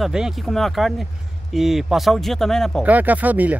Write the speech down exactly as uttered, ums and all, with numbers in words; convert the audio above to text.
Vem aqui comer uma carne e passar o dia também, né, Paulo? Claro, com a família.